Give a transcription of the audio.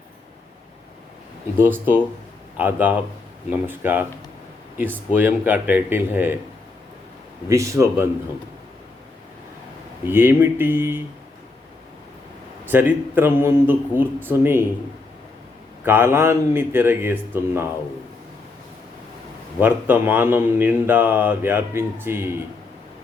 दोस्तों, आदाब, नमस्कार। इस पोएम का टाइटल है విశ్వబంధం. ఏమిటి చరిత్ర ముందు కూర్చుని కాలాన్ని తిరగేస్తున్నావు? వర్తమానం నిండా వ్యాపించి.